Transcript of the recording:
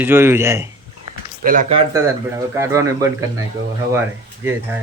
જોયું જાય. પેલા કાઢતા હતા ને, પણ હવે કાઢવાનું બંધ કરી નાખ્યું. હવે સવારે જે થાય.